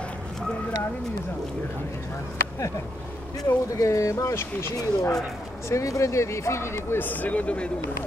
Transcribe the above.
Si prenderà la linea di sangue. Io ho avuto che maschi, Ciro, se vi prendete i figli di questi, secondo me durano.